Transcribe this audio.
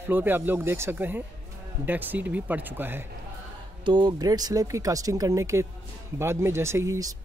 Floor पे आप लोग देख सकते हैं डेक सीट भी पड़ चुका है। तो ग्रेड स्लैब की कास्टिंग करने के बाद में जैसे ही इस